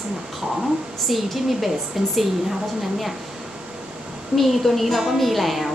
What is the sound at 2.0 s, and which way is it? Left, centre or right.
Speech, centre.